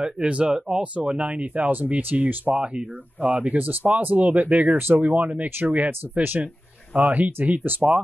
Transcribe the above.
Is also a 90,000 BTU spa heater because the spa is a little bit bigger, so we wanted to make sure we had sufficient heat to heat the spa.